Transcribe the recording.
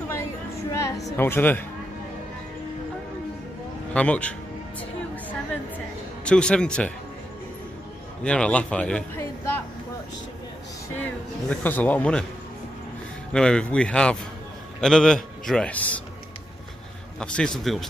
My dress. How much are they? How much? 270. 270? Yeah, I laugh at you. People pay that much to get shoes. Well, they cost a lot of money. Anyway, we have another dress. I've seen something upstairs.